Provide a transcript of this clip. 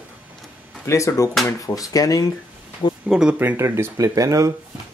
Place a document for scanning. Go to the printer display panel.